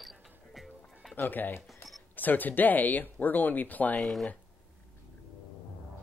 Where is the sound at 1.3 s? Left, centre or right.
Left.